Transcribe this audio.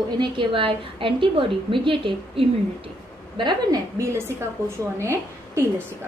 એને કહેવાય antibody મીડિયેટેડ immunity, બરાબર ને? બી લસિકા કોષો અને ટી લસિકા.